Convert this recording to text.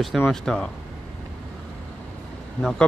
してました。中